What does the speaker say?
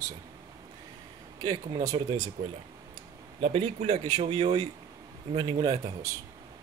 Que es como una suerte de secuela. La película que yo vi hoy no es ninguna de estas dos.